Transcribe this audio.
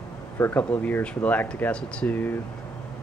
For a couple of years for the lactic acid to